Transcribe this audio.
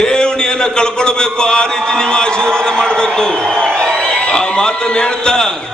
ಠೇವಣಿಯನ್ನ ಕಳ್ಕೊಳ್ಬೇಕು, ಆ ರೀತಿ ನೀವು ಆಶೀರ್ವಾದ ಮಾಡಬೇಕು. ಆ ಮಾತನ್ನು ಹೇಳ್ತಾ.